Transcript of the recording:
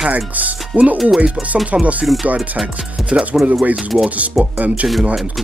Tags. Well, not always, but sometimes I see them dye the tags. So that's one of the ways as well to spot genuine items.